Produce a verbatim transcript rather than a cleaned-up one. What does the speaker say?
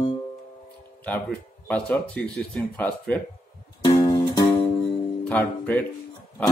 তাৰ পাছত six string first fret, third fret.